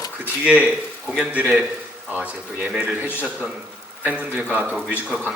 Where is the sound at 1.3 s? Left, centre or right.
Centre.